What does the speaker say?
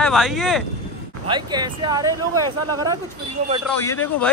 भाई ये भाई कैसे आ रहे लोग, ऐसा लग रहा है कुछ फ्री में बैठ रहा हूँ। ये देखो भाई।